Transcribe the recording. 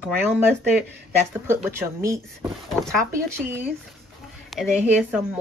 Ground mustard, that's to put with your meats on top of your cheese. And then here's some